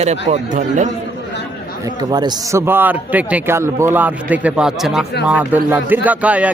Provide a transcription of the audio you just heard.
পথ ধরলেন। একেবারে super technical bowler দেখতে পাচ্ছেন আহমাদুল্লাহ, দীর্ঘকায়।